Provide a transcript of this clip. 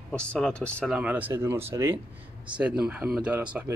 والصلاة والسلام على سيد المرسلين سيدنا محمد وعلى صحبه.